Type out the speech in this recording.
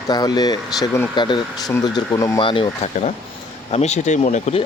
তাহলে সেগুন কাঠের সৌন্দর্যের কোনো মানও থাকে না। আমি সেটাই মনে করি।